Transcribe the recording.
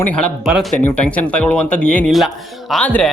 ಹಣ ಬರುತ್ತೆ, ನೀವು ಟೆನ್ಷನ್ ತಗೊಳ್ಳುವಂಥದ್ದು ಏನಿಲ್ಲ. ಆದರೆ.